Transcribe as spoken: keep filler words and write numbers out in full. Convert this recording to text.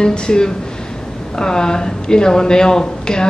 Into, uh, you know, when they all gather.